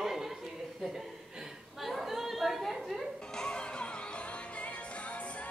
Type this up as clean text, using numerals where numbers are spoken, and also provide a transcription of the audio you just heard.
Ok. Mazotoa. Ok, ndry.